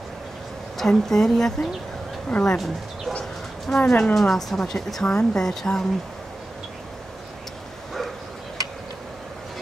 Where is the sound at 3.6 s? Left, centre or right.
Centre.